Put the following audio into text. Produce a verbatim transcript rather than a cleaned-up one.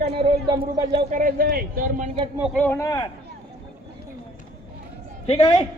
रोज डमरू बजाव करायचा आहे तर मनगट मोकळं होणार. ठीक आहे.